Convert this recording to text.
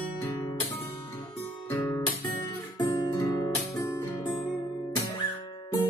(no speech)